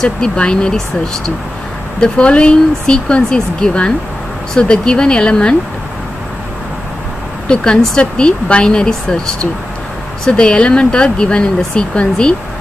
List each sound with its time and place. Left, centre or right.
0.0 s speech: centre
7.4 s speech: centre